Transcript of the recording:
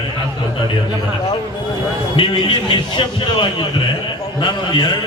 ತಾಸು ಮಾತಾಡಿ ಅಂದಿದ್ದಾರೆ. ನೀವು ಹೀಗೆ ನಿಶ್ಶಬ್ದವಾಗಿದ್ರೆ ನಾನು ಒಂದು ಎರಡು.